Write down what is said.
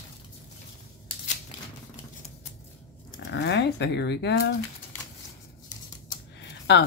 All right, so here we go. Oh,